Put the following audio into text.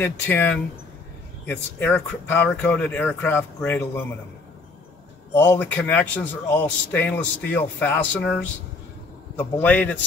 Tin, it's powder coated aircraft grade aluminum. All the connections are all stainless steel fasteners. The blade